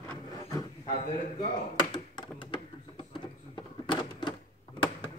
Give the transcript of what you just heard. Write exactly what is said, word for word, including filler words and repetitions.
How did it go?